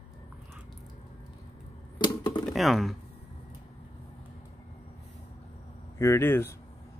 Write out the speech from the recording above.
Damn. Here it is.